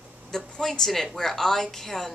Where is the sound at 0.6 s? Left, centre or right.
Centre.